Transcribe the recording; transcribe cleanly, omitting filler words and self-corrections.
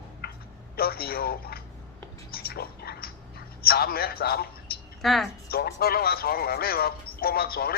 เราตีเอาสามเนี่ยสาม ค่ะ สองเราว่าสองน่ะเลยว่าบ่มักสอง